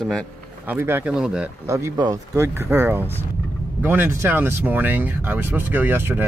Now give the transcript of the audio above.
I'll be back in a little bit. Love you both. Good girls. Going into town this morning. I was supposed to go yesterday.